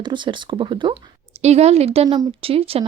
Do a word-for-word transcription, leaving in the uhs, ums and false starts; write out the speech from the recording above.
ಸೇರಿಸ್ಕೋಬಹುದು. ಈಗ ಲಿಡ್ಡನ್ನು ಮುಚ್ಚಿ ಚೆನ್ನಾಗಿ.